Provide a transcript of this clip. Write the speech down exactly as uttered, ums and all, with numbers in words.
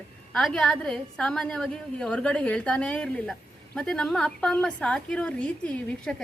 ಹಾಗೆ ಆದರೆ ಸಾಮಾನ್ಯವಾಗಿ ಹೊರಗಡೆ ಹೇಳ್ತಾನೇ ಇರಲಿಲ್ಲ. ಮತ್ತು ನಮ್ಮ ಅಪ್ಪ ಅಮ್ಮ ಸಾಕಿರೋ ರೀತಿ ವೀಕ್ಷಕ.